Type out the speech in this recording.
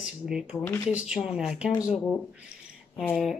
Si vous voulez, pour une question, on est à 15 euros.